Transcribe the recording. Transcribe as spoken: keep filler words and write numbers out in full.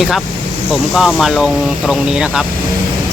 นี่ครับผมก็มาลงตรงนี้นะครับ